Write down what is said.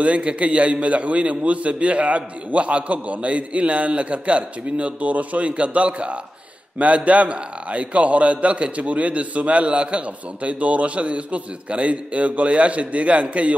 Wadeenka ka yahay Madaxweyne Muuse Biixi Cabdi waxaa ka go'nayd in aan la karkaar jabin doorashooyinka dalka, maadaama ay kal hore dalka Jamhuuriyadda Somaliland ka qabsoontay doorashadii isku sidkanayd ee golayaasha deegaanka iyo.